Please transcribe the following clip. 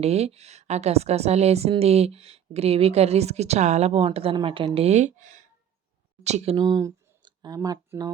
ఆ గసగసాలు వేసింది గ్రేవీ కర్రీస్కి చాలా బాగుంటుంది అనమాట అండి. Chicken, mutton.